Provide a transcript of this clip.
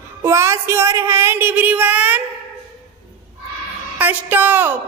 Wash your hand everyone. Stop.